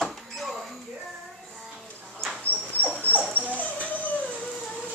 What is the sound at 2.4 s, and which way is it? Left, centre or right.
Dog, left.